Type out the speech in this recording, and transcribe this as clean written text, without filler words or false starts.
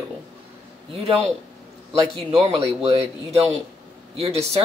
You don't, like you normally would, you don't, you're discerning.